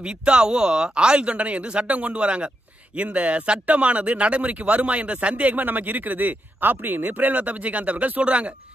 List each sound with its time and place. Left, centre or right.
0.0 s speech: centre